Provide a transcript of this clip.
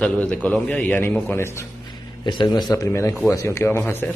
Saludos desde Colombia y ánimo con esto. Esta es nuestra primera incubación que vamos a hacer.